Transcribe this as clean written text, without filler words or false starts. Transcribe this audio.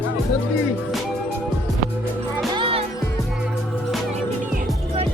সত্যি।